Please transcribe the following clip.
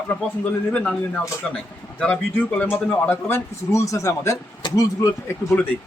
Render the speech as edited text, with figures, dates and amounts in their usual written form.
আপনার পছন্দ হলে নেবেন, না নিলে নেওয়ার দরকার নাই। যারা ভিডিও কলের মাধ্যমে অর্ডার করবেন, কিছু রুলস আছে আমাদের, রুলসগুলো একটু বলে দিই।